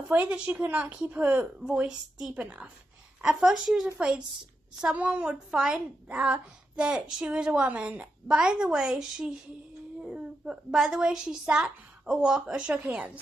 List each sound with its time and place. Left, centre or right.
0.1 s a woman's voice: centre
1.8 s a woman's voice: centre
3.2 s a woman's voice: centre